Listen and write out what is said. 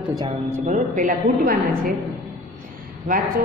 જવાનું છે, બરાબર? પહેલાં ઘૂંટવાના છે. વાંચો.